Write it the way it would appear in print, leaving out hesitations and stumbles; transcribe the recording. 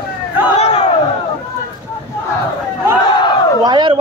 Wire.